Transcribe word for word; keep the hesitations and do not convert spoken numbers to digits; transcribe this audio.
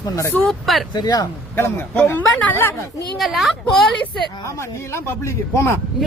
Super. சரியா, கிளம்புங்க. ரொம்ப நல்லா. நீங்கெல்லாம் போலீஸ். ஆமா, நீ எல்லாம் பப்ளிக், போமா.